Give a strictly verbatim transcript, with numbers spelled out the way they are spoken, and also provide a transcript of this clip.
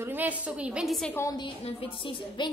Rimesso, quindi venti secondi, ventisei, venti.